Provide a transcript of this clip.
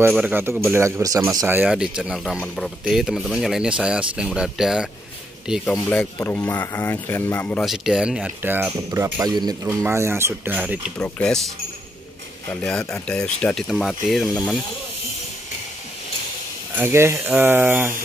Wabarakatuh. Kembali lagi bersama saya di channel Rahman Properti. Teman-teman, kali ini saya sedang berada di komplek perumahan Grand Makmur Residen. Ada beberapa unit rumah yang sudah ready progress. Kita lihat ada yang sudah ditempati, teman-teman. Oke,